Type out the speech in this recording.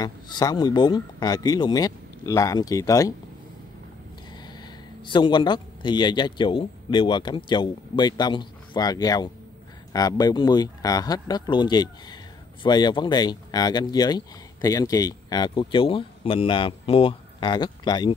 64 km là anh chị tới. Xung quanh đất thì gia chủ đều cắm trụ bê tông và gào B40 hết đất luôn chị. Về vấn đề ranh giới thì anh chị cô chú mình mua rất là yên.